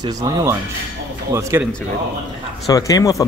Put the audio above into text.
Sizzling lunch. Let's get into it. So it came with a